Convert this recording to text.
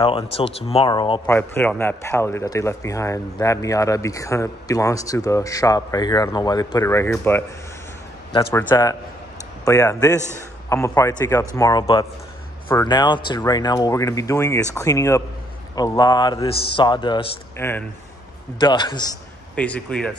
Out until tomorrow. I'll probably put it on that pallet that they left behind. That Miata belongs to the shop right here. I don't know why they put it right here, but that's where it's at. But yeah, this I'm gonna probably take out tomorrow. But for now, to right now, what we're gonna be doing is cleaning up a lot of this sawdust and dust, basically.